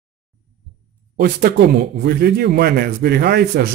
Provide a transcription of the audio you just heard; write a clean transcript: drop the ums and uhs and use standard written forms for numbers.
Ось в такому вигляді в мене зберігається.